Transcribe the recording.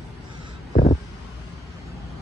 (no speech)